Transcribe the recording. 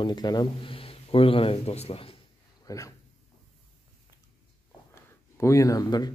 Ham qo'yilgan, aziz do'stlar. Mana. Bu yana bir.